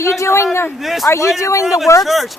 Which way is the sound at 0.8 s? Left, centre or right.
Centre.